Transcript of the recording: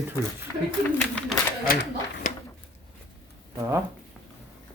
아니. 자.